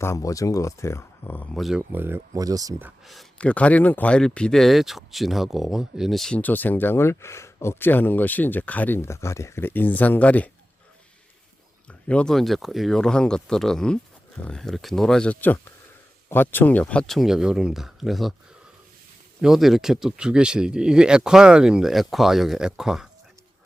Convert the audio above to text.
다 멎은 것 같아요. 멎었습니다. 그 가리는 과일 비대에 촉진하고 얘는 신초 생장을 억제하는 것이 이제 가리입니다. 가리. 그래 인산가리. 요도 이제 요러한 것들은 이렇게 노라졌죠. 과충엽, 화충엽 요럽니다. 그래서 요도 이렇게 또 두 개씩 이게 액화입니다. 액화, 여기 액화.